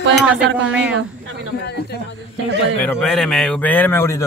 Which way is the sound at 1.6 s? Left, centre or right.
Left.